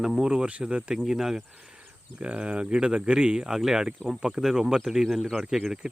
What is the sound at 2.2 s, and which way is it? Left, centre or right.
Speech, right.